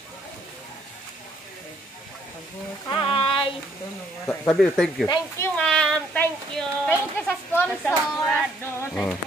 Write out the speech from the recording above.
Hi. Sabi, thank you. Thank you, ma'am. Thank you. Thank you sa sponsor. Sa.